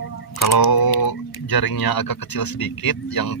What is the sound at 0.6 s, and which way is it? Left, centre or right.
Speech, left.